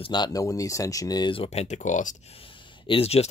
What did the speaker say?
Does not know when the Ascension is or Pentecost. It is just